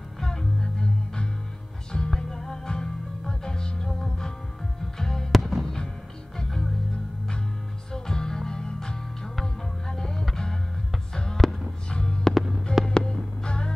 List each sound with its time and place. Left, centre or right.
0.2 s music: centre
5.4 s music: centre
6.3 s music: centre
7.9 s music: centre
11.4 s music: centre
11.9 s music: left